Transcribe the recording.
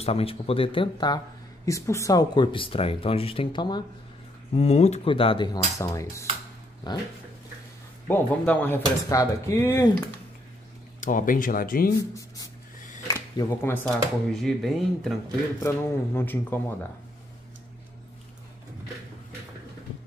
Justamente para poder tentar expulsar o corpo estranho. Então a gente tem que tomar muito cuidado em relação a isso, né? Bom, vamos dar uma refrescada aqui. Ó, bem geladinho. E eu vou começar a corrigir bem tranquilo para não te incomodar.